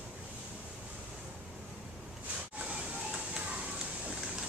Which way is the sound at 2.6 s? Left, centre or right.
Right.